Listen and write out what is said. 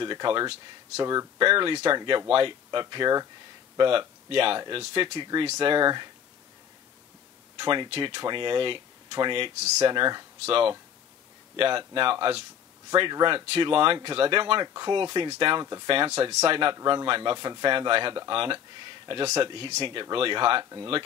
The colors. So we're barely starting to get white up here, but yeah, it was 50 degrees there, 22, 28, 28 to center. So yeah, now I was afraid to run it too long because I didn't want to cool things down with the fan, so I decided not to run my muffin fan that I had on it. I just let the heatsink get really hot, and look.